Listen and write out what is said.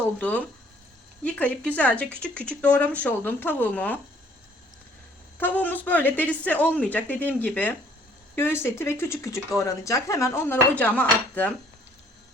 Olduğum, yıkayıp güzelce küçük küçük doğramış olduğum tavuğumu. Tavuğumuz böyle derisi olmayacak, dediğim gibi göğüs eti ve küçük küçük doğranacak. Hemen onları ocağıma attım.